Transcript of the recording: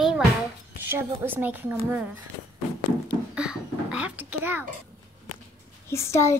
Meanwhile, Sherbet was making a move. I have to get out. He started.